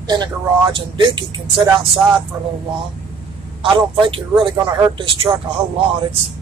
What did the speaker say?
In the garage, and Dookie can sit outside for a little while. I don't think you're really going to hurt this truck a whole lot. It's